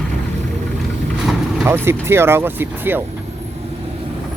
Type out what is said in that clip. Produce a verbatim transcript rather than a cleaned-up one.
เขาสิบเที่ยวเราก็สิบเที่ยว